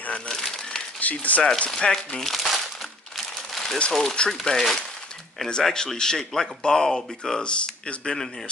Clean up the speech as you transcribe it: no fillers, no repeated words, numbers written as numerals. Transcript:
Behind nothing. She decided to pack me this whole treat bag, and it's actually shaped like a ball because it's been in here.